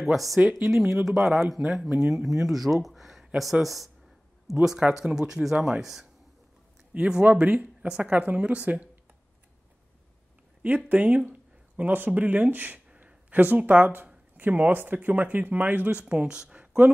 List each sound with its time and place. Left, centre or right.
0.0 s speech: centre
0.4 s speech: right
0.7 s speech: centre
4.6 s speech: centre
6.9 s speech: right
10.9 s speech: right
11.2 s a sound: right
12.1 s speech: right
13.0 s a sound: right
13.7 s speech: right
16.0 s speech: right